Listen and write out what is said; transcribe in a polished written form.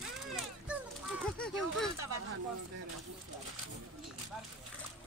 Joo, odota vähän.